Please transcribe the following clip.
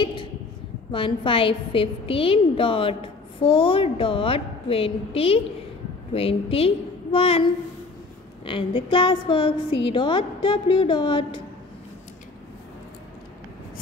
1515.4.2021 and the classwork C dot W dot.